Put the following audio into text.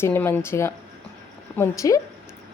దీన్ని మంచిగా ముంచి.